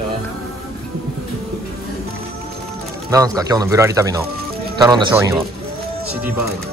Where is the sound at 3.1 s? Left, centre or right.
Centre.